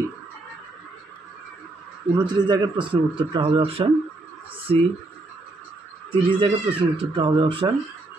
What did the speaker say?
29 দাগের প্রশ্নের উত্তরটা হবে অপশান সি। 30 দাগের প্রশ্নের উত্তরটা হবে অপশান।